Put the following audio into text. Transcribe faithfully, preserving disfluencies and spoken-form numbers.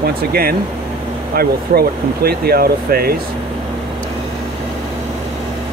Once again, I will throw it completely out of phase.